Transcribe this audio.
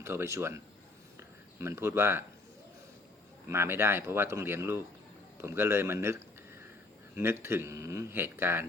โทรไปชวน มันพูดว่า มาไม่ได้ เพราะว่าต้องเลี้ยงลูก ผมก็เลยมานึกถึงเหตุการณ์